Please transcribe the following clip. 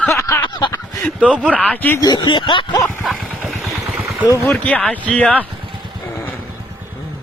তবুর হাসি কি, তবুর কি হাসি।